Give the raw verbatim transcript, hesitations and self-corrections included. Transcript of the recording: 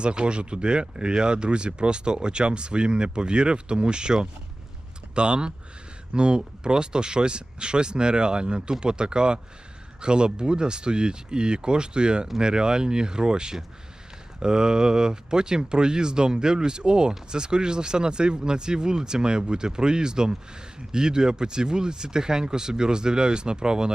Заходжу туди, і я, друзі, просто очам своїм не повірив, тому що там, ну, просто щось, щось нереальне. Тупо така халабуда стоїть і коштує нереальні гроші. Е, потім проїздом дивлюсь, о, це скоріш за все на цій, на цій вулиці має бути. Проїздом їду я по цій вулиці тихенько собі, роздивляюсь направо.